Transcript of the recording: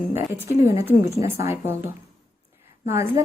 Etkili yönetim gücüne sahip oldu. Naziler.